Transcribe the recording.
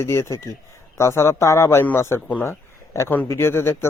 দিয়ে থাকি। তাছাড়া তারা বাইম মাছের পোনা এখন ভিডিওতে দেখতে।